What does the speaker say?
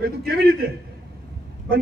તું કેવી રીતે?